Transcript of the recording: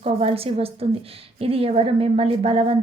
చేసుకోవాల్సి వస్తుంది. ఇది ఎవరు మిమ్మల్ని బలవంతం.